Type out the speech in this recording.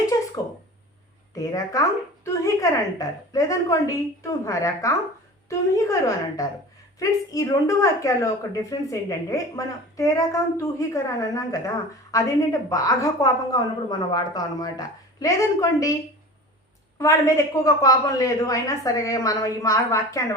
చేసుకో. తేరా కామ్ తూ హీ కర్ అంటారు. లేదనుకోండి తుమ్హారా కామ్ తుమ్ హీ కరో అని అంటారు. ఫ్రెండ్స్, ఈ రెండు వాక్యాల్లో ఒక డిఫరెన్స్ ఏంటంటే, మనం తేరా కామ్ తూ హీ కర్ అని అన్నాం కదా, అదేంటంటే బాగా కోపంగా ఉన్నప్పుడు మనం వాడతాం అనమాట. లేదనుకోండి వాళ్ళ మీద ఎక్కువగా కోపం లేదు అయినా సరే మనం ఈ వాక్యాన్ని.